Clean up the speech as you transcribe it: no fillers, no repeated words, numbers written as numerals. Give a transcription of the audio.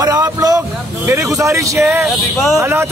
और आप लोग, मेरी गुजारिश ये है।